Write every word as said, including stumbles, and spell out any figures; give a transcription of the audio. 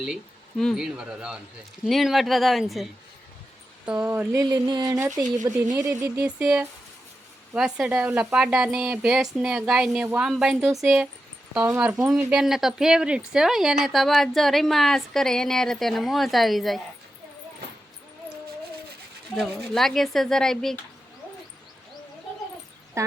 હમ. નીણ વાળા જવાનું છે. નીણ વાટવા જવાનું છે. તો લીલી નીણ હતી એ બધી નીરી દીધી છે. વાસડા ઓલા પાડાને, ભેંસને, ગાયને એવું આમ બાંધ્યું છે. તો અમારા ભૂમિબેનને તો ફેવરિટ છે હો, એને તો અવાજ જો રમાસ કરે, એને હારે તો એને મોજ આવી જાય. જો લાગે છે જરાય બીક.